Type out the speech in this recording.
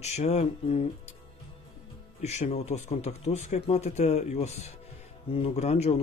Čia išėmiau tuos kontaktus, kaip matote, juos nugrandžiau.